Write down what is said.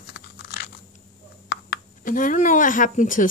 And I don't know what happened to